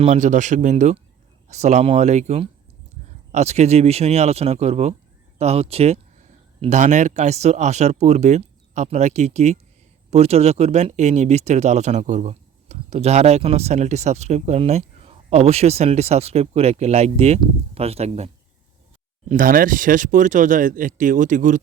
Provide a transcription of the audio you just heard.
সম্মানিত দর্শকবিন্দু, আসসালামু আলাইকুম। আজকে যে বিষয় নিয়ে আলোচনা করব তা হচ্ছে ধানের কাইস্তর আসার পূর্বে আপনারা কি কি পরিচর্যা করবেন এই নিয়ে বিস্তারিত আলোচনা করব। তো যারা এখনও চ্যানেলটি সাবস্ক্রাইব করেন নাই, অবশ্যই চ্যানেলটি সাবস্ক্রাইব করে একটি লাইক দিয়ে পাশে থাকবেন। ধানের শেষ পরিচর্যা একটি অতি গুরুত্ব।